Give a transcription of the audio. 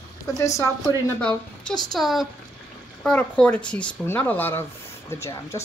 For this, I'll put in about just about a quarter teaspoon, not a lot of the jam, just